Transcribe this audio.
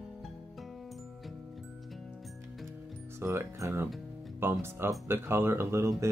So that kind of bumps up the color a little bit.